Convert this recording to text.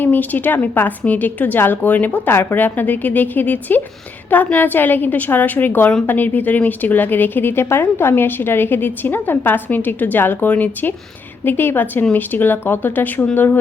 মিষ্টিটা আমি 5 মিনিট একটু জাল করে নেব, তারপরে আপনাদেরকে দেখিয়ে দিচ্ছি। তো আপনারা চাইলে কিন্তু সরাসরি গরম পানির ভিতরে মিষ্টিগুলোকে রেখে দিতে পারেন। তো আমি আর সেটা রেখে দিচ্ছি না, তো আমি 5 মিনিট একটু জাল করে নিচ্ছি। দেখতেই পাচ্ছেন মিষ্টিগুলো কতটা সুন্দর।